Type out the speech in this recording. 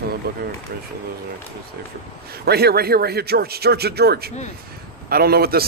Right here, right here, right here, George, George, George. I don't know what this